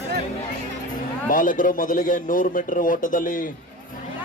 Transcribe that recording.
ಬಾಲಕರು ಮೊದಲಿಗೆ 100 ಮೀಟರ್ ಓಟದಲ್ಲಿ.